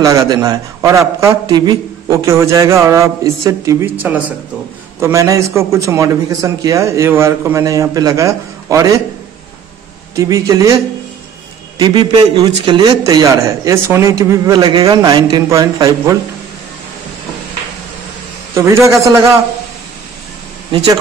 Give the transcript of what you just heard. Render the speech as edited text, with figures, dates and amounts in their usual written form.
लगा देना है और आपका टीवी ओके हो जाएगा और आप इससे टीवी चला सकते हो। तो मैंने इसको कुछ मॉडिफिकेशन किया है, ये वायर को मैंने यहाँ पे लगाया और ये टीवी के लिए, टीवी पे यूज के लिए तैयार है। ये सोनी टीवी पे लगेगा 19.5 वोल्ट। तो वीडियो कैसा लगा नीचे।